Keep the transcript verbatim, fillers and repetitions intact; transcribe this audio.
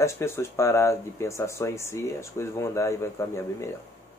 As pessoas pararem de pensar só em si, as coisas vão andar e vão caminhar bem melhor.